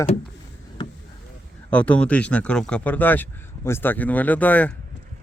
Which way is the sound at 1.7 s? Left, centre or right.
Centre.